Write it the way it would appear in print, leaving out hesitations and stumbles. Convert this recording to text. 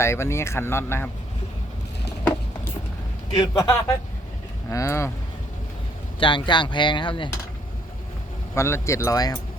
วันนี้ขันน็อตนะครับ เกิดไป อ้าว จ้างแพงนะครับเนี่ย วันละ700ครับ